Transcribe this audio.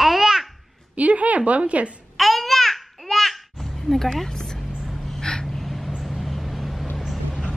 Use your hand, blow him a kiss. In the grass.